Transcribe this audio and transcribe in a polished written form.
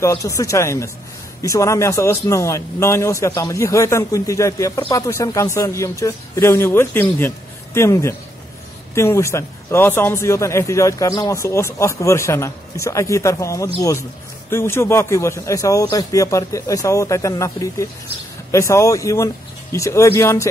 کال چھُ، سُہ چھا أمِس؟ یہِ چھُ وَنان مےٚ ہسا ٲس نانۍ، نانہِ اوس کیٛاہ تامَتھ۔ یہِ ہٲوتن کُنہِ تہِ جایہِ پیپر، پَتہٕ وٕچھن کنسٲرن یِم چھِ ریونیو وٲلۍ، تِم دِن، تِم وٕچھتن۔ راتھ چھُ آمُت سُہ یوٚتَن احتجاج کرنہٕ، وۄنۍ سُہ اوس اکھ ؤرشن، یہِ چھُ اَکی طرفہٕ آمُت بوزنہٕ۔ تُہۍ وٕچھِو باقٕے ؤرشن، أسۍ ہاوو تۄہہِ پیپر تہِ، أسۍ ہاوو تَتٮ۪ن نفری تہِ، أسۍ ہاوو اِوٕن یہِ چھِ ٲبیان چھِ۔